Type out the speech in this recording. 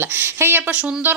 হেই এরপর সুন্দর।